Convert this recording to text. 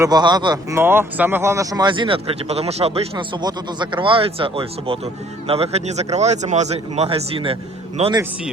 Багато. Но саме головне, що магазини відкриті, тому що обычно в суботу тут закриваються. Ой, в суботу. На вихідні закриваються магазини, но не всі.